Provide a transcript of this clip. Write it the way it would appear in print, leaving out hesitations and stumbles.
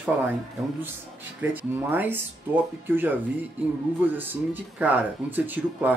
Falar, hein? É um dos chicletes mais top que eu já vi em luvas assim de cara, quando você tira o plástico.